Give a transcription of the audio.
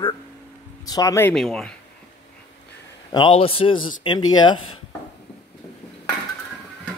So I made me one. And all this is is MDF.